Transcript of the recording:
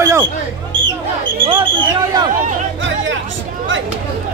जाओ।